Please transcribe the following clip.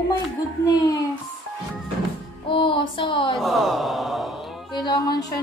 Oh my goodness. Oh, sad. Kailangan siya.